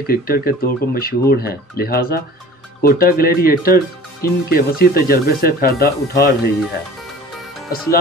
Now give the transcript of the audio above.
Cricketer के तौर पर मशहूर हैं, लिहाजा क्वेटा ग्लेडिएटर्स इनके वसी तजर्बे से फ़ायदा उठा रही है।